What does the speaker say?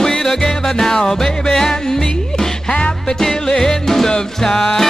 We together now, baby and me, happy till the end of time.